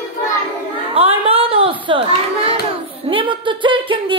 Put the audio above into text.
Armağan olsun. Armağan olsun. Ne mutlu Türk'üm diye.